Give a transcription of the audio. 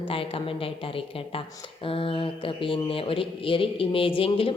താഴെ കമൻറ്റായിട്ട് അറിയിക്കുക കേട്ടോ. പിന്നെ ഒരു ഇമേജെങ്കിലും.